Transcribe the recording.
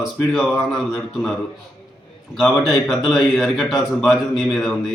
స్పీడ్గా వాహనాలు నడుపుతున్నారు. కాబట్టి అవి పెద్దలు అవి అరికట్టాల్సిన బాధ్యత మీ మీద ఉంది.